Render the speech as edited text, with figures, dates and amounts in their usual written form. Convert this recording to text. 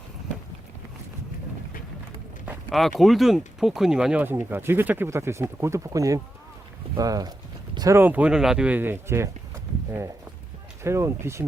아, 골든 포크님 안녕하십니까. 즐겨찾기 부탁드리겠습니다. 골든 포크님. 아, 새로운 보이는 라디오에 제 새로운 빛이.